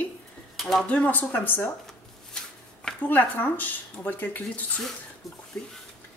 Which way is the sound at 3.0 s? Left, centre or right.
Left.